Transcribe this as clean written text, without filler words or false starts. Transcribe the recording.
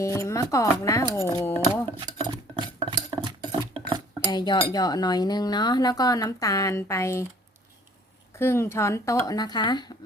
มะกอกนะโอ้โห เหยาะเหยาะหน่อยนึงเนาะแล้วก็น้ำตาลไป ครึ่งช้อนโต๊ะนะคะ